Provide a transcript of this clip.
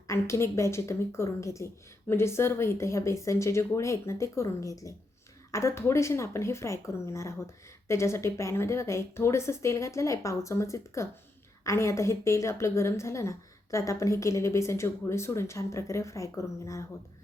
आणखीन एक बॅच इथं मी करून घेतली. म्हणजे सर्व इथं ह्या बेसनचे जे गोळे आहेत ना ते करून घेतले. आता थोडेसे ना आपण हे फ्राय करून घेणार आहोत. त्याच्यासाठी पॅनमध्ये बघा एक थोडंसंच तेल घातलेलं आहे, पाव चमच इतकं. आणि आता हे तेल आपलं गरम झालं ना तर आता आपण हे केलेले बेसनचे गोळे सोडून छान प्रकारे फ्राय करून घेणार आहोत.